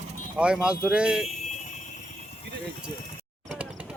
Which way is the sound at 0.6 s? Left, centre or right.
Centre.